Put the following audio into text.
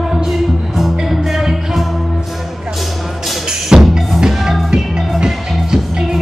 You, and now you call.